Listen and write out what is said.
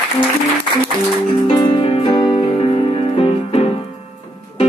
(no speech)